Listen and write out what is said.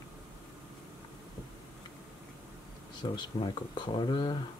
So it's Michael Carter.